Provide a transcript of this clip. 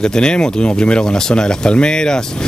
Que tenemos, tuvimos primero con la zona de Las Palmeras,